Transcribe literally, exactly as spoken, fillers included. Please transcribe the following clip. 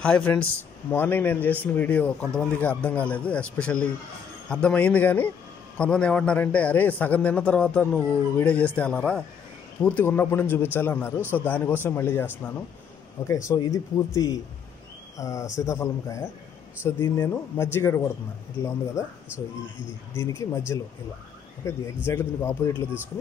Hi friends, morning నేను చేసిన video కొంతమందికి అర్థం కాలేదు. ఎస్పెషల్లీ అర్థమైంది కానీ కొంతమంది ఏమంటున్నారంటే, అరే సగం తిన్న తర్వాత నువ్వు వీడియో చేస్తే అలారా, పూర్తిగా ఉన్నప్పుడు నుంచి చూపించాలి అన్నారు. సో దానికోసం మళ్ళీ చేస్తున్నాను. ఓకే, సో ఇది పూర్తి సీతాఫలం కాయ. సో దీన్ని నేను మజ్జిగ కొడుతున్నా, ఇట్లా ఉంది కదా. సో ఇది ఇది దీనికి మధ్యలో ఇలా, ఓకే, ఇది ఎగ్జాక్ట్గా దీనికి ఆపోజిట్లో తీసుకుని.